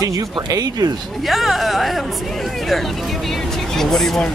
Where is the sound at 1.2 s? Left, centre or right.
Centre.